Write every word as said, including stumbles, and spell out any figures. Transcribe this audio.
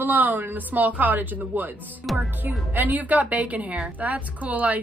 Alone in a small cottage in the woods. You are cute. And you've got bacon hair. That's cool, I